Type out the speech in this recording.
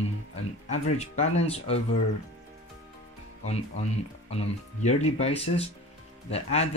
An average balance over on a yearly basis. The